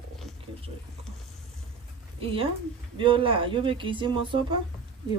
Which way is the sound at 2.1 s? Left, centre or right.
Right.